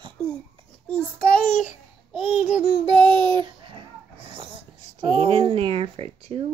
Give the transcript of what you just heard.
He stayed in there. Stayed in there for 2